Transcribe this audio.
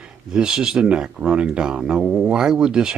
This is the neck running down. Now, why would this